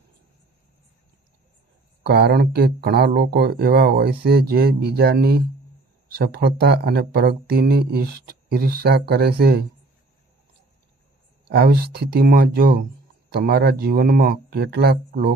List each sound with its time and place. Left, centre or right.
2.0 s speech: right
11.4 s speech: right